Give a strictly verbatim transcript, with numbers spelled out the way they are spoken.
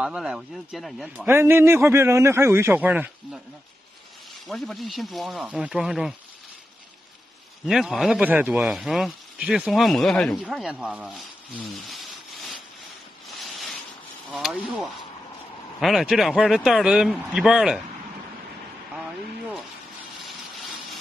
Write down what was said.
团子来，我寻思捡点粘团。哎，那那块别扔，那还有一小块呢。哪儿呢？我先把这些先装上。嗯，装上装上。粘团子不太多呀，是吧？这这个松花馍还有。几块粘团子？嗯。哎呦啊！完了，这两块这袋儿都一半了。哎呦！